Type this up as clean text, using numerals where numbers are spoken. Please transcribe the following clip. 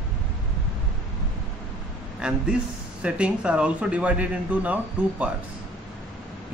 And these settings are also divided into now two parts.